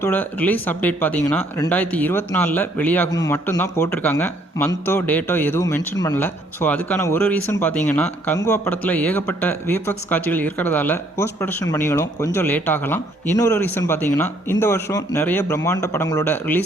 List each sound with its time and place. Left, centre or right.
0.0 s speech: centre